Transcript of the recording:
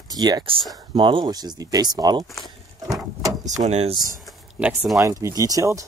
DX model, which is the base model. This one is next in line to be detailed.